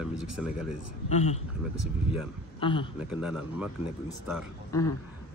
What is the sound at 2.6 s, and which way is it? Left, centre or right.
Speech, centre.